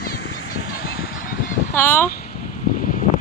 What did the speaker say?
Ja.